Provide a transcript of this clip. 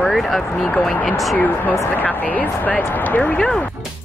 Of me going into most of the cafes, but here we go.